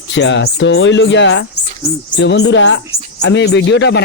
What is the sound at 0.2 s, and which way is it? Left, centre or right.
Speech, left.